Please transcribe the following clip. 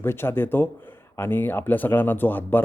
शुभेच्छा देतो आणि आपल्या सगळ्यांना जो हातभार.